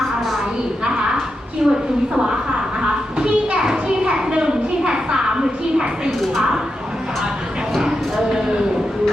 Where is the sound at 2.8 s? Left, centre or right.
Right.